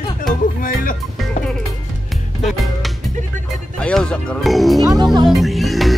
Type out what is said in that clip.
Ubog Milo. Ayaw sa karon.